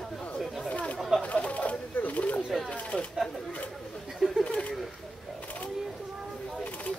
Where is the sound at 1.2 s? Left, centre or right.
Left.